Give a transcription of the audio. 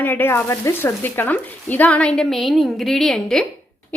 ഇടയാവരുത്, ശ്രദ്ധിക്കണം. ഇതാണ് അതിന്റെ മെയിൻ ഇൻഗ്രീഡിയൻറ്റ്.